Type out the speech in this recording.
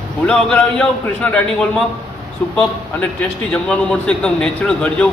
ભૂલા વગર આવી જાઓ કૃષ્ણા ડાઇનિંગ હોલમાં, સુપર અને ટેસ્ટી જમવાનું મળશે, એકદમ નેચરલ ઘર જેવું.